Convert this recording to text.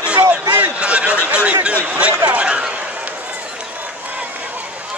Right side, number 32, Blake Pointer.